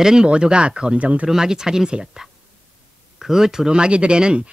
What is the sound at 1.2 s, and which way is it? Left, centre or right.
Speech, centre.